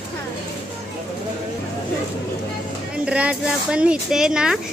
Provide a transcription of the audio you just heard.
पंधराचा पण इथे ना.